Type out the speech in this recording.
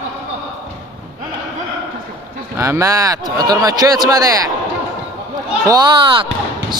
Məhəmməd ötürmə keçmədi. Fuad.